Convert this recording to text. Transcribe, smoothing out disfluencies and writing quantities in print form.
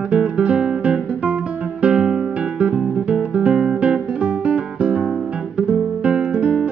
(no speech)